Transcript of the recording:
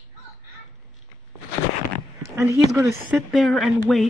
And he's gonna sit there and wait.